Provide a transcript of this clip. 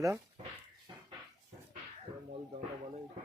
মল বলে।